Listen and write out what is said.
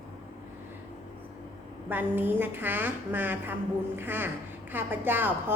วันนี้นะคะมาทำบุญค่ะ ข้าพเจ้าพ